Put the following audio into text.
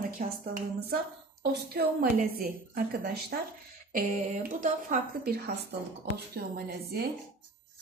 Hastalığımıza osteomalazi arkadaşlar. Bu da farklı bir hastalık, osteomalazi.